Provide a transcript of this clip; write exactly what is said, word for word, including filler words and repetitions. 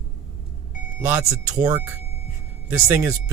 Lots of torque. This thing is